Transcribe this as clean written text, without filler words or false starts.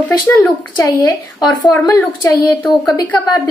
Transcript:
Professional look चाहिए और formal look चाहिए तो कभी कभार।